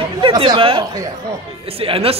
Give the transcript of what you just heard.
Kasi Di ba? ako, okay ako. Si ano,